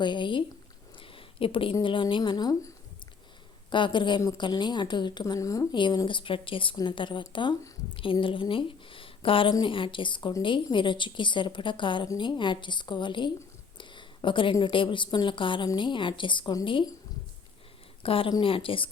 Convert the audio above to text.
పోయాయి. ఇప్పుడు ఇందులోనే మనం కాకరకాయ ముక్కల్ని అటు ఇటు మనము ఈవెన్గా స్ప్రెడ్ చేసుకున్న తర్వాత ఇందులోనే కారంని యాడ్ చేసుకోండి. మీ రుచికి సరిపడా కారంని యాడ్ చేసుకోవాలి. ఒక 2 టేబుల్ స్పూన్ల కారంని యాడ్ చేసుకోండి. కారంని యాడ్ చేసుకున్న.